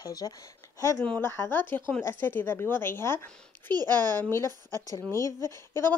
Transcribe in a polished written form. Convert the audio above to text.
حاجة. هذه الملاحظات يقوم الأساتذة بوضعها في ملف التلميذ. إذا.